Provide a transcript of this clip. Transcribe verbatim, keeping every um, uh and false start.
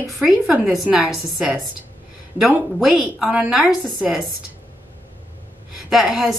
Free from this narcissist. Don't wait on a narcissist that has